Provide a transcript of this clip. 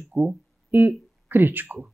E crítico.